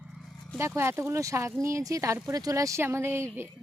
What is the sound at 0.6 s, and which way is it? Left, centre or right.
Speech, right.